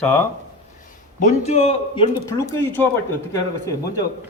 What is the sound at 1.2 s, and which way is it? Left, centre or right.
Speech, left.